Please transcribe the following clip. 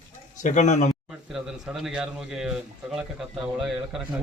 Second ನಮ್ಮ ಮಾಡ್ತೀರ ಅದನ್ನ ಸಡನ್ ಯಾರನ್ನ ಹೋಗಿ ತಗೊಳಕತ್ತ ಒಳಗೆ ಎಳ್ಕನಕ.